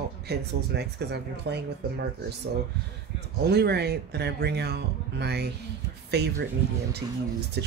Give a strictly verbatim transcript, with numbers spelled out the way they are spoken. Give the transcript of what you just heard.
Pencils next because I've been playing with the markers, so it's only right that I bring out my favorite medium to use to